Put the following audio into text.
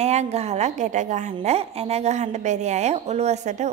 ඇණයක් ගහලා ගැට ගහන්න. ඇන ගහන්න බැරි අය උළුවසට.